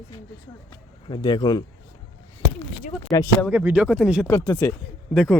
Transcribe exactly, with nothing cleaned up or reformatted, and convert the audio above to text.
দেখুন গাইস, সে আমাকে ভিডিও করতে নিষেধ করতেছে, দেখুন।